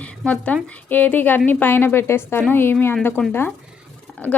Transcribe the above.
మొత్తం ఏది అన్నీ పైన పెట్టేస్తాను, ఏమీ అందకుండా.